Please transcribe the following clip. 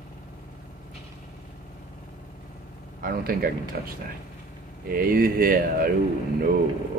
I don't think I can touch that. Yeah, I don't know.